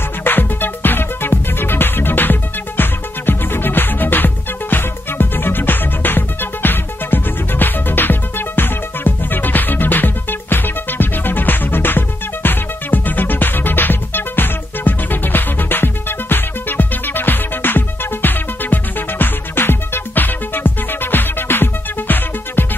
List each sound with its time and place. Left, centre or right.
0.2 s music: left